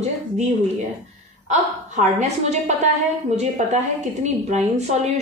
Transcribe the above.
मुझे दी हुई है। अब हार्डनेस मुझे पता है, मुझे पता है कितनी ब्राइन सॉल्यूशन।